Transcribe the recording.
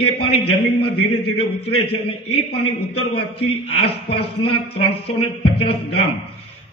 એ પાણી જમીનમાં ધીરે ધીરે ઉતરે છે અને એ પાણી ઉતરવાથી આસપાસના 350 ગામ.